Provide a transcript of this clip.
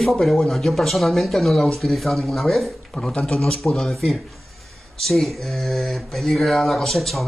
Pero bueno, yo personalmente no la he utilizado ninguna vez, por lo tanto no os puedo decir si peligra la cosecha o